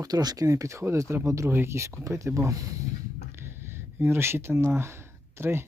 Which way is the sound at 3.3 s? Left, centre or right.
Right.